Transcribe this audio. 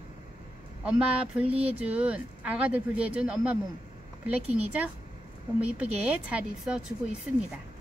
엄마 분리해준, 아가들 분리해준 엄마 몸 블랙킹이죠? 너무 이쁘게 잘 있어주고 있습니다.